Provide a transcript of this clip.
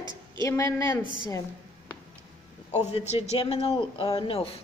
Eminence of the trigeminal nerve.